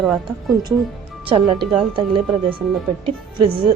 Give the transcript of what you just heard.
తర్వాత కొంచెం చల్లటి గాలి తగిలే ప్రదేశంలో పెట్టి ఫ్రిడ్జ్.